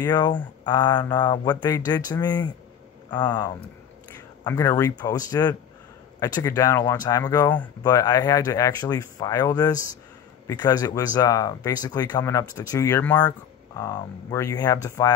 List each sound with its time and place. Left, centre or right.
0.0 s speech: centre